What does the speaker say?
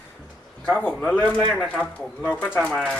ครับผมแล้วเริ่มแรกนะครับผมเราก็จะมา